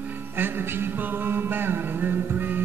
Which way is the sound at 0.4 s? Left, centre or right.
Right.